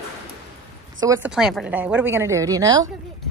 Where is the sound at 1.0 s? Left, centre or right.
Centre.